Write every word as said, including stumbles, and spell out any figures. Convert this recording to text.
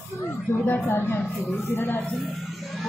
जोरदार तालियां इसके लिए। हीरालाल जी।